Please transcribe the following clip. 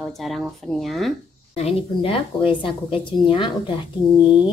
Cara ngovennya. Nah, ini Bunda, kue sagu kejunya udah dingin.